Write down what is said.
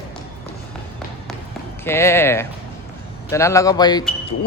โอเค จากนั้นเราก็ไป